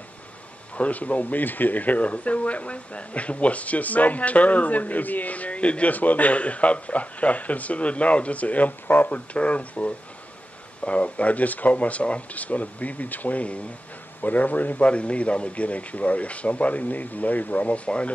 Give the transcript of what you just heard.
Personal mediator. So what was that? It was just My some term. Mediator. It just was I consider it now just an improper term for. I just called myself, I'm just going to be between whatever anybody needs, I'm going to get in Key Largo. If somebody needs labor, I'm going to find